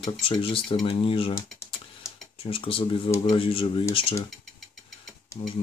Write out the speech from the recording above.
Tak przejrzyste menu, że ciężko sobie wyobrazić, żeby jeszcze można.